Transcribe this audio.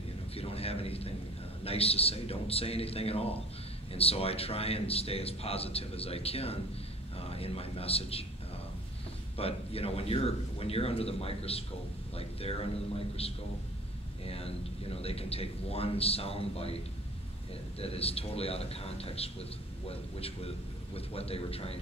You know, if you don't have anything nice to say, don't say anything at all. And so I try and stay as positive as I can in my message. But you know, when you're under the microscope, like they're under the microscope, and you know they can take one sound bite that is totally out of context with what they were trying.